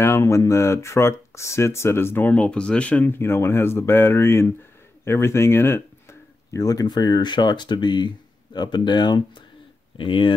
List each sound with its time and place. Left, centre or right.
0.0 s speech: left; by 3.2 s centre
3.2 s speech: left
5.0 s a sound: left
6.6 s speech: left
9.9 s speech: left